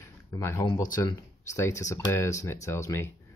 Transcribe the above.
With my home button, status appears and it tells me